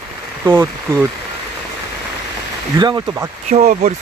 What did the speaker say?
또 그 유량을 또 막혀버릴.